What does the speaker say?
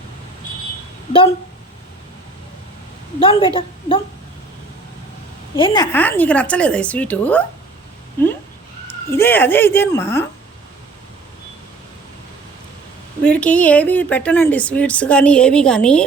Down down బేటా down. ఏంటన్నా నీకు నచ్చలేదా ఈ స్వీటు? ఇదే అదే ఇదేనమ్మా. వీడికి ఏవి పెట్టనండి స్వీట్స్ కానీ ఏవి కానీ.